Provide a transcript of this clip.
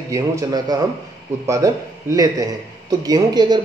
गेहूं चना का हम उत्पादन लेते हैं। तो गेहूं की अगर